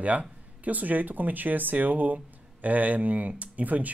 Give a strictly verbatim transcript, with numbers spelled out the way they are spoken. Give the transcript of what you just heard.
Que o sujeito cometia esse erro é, infantil.